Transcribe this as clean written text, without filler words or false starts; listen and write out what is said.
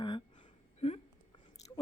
Hmm?